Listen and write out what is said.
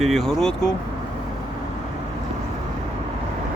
Перегородку.